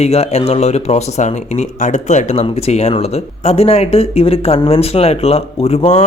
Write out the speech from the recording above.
ചെയ്യുക എന്നുള്ള ഒരു പ്രോസസ്സാണ് ഇനി അടുത്തതായിട്ട് നമുക്ക് ചെയ്യാനുള്ളത്. അതിനായിട്ട് ഇവർ കൺവെൻഷണൽ ആയിട്ടുള്ള ഒരുപാട്